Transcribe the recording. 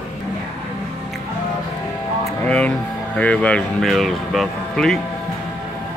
Well, everybody's meal is about complete.